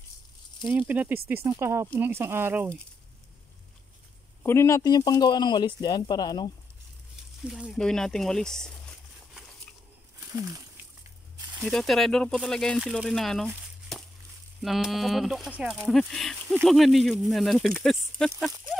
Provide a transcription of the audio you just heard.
Yan yung pinatistis ng kahapon ng isang araw eh. Kunin natin yung panggawa ng walis diyan para ano. Gawin nating walis. Ito, tirador po talaga yan si Lori ng ano. Ng Bundok kasi ako. Mga niyog na nalagas.